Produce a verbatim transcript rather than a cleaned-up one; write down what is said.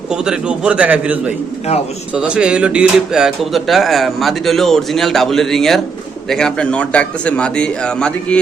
কবুতর একটু উপরে দেখায় ফিরোজ ভাই। হ্যাঁ, অবশ্যই। তো দর্শক, এই হলো ডিউলিপ কবুতরটা। আহ, মাদিটা হলো অরিজিনাল ডাবলের রিং এর। দেখেন আপনার নট ডাকতেছে। মাদি আহ, মাদি কি?